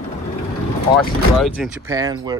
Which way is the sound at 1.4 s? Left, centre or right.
Centre.